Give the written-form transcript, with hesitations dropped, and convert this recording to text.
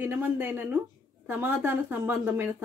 దినమందైనను సమాధాన సంబంధమైన.